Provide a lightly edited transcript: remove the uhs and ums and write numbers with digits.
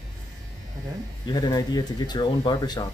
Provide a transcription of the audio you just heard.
Pardon? You had an idea to get your own barbershop.